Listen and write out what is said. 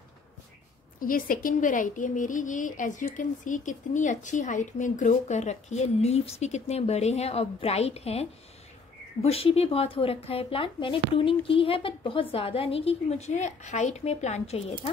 ये second variety है मेरी। ये as you can see कितनी अच्छी हाइट में ग्रो कर रखी है, लीव्स भी कितने बड़े हैं और ब्राइट हैं, बुशी भी बहुत हो रखा है प्लांट। मैंने प्रूनिंग की है बट बहुत ज़्यादा नहीं, क्योंकि मुझे हाइट में प्लांट चाहिए था।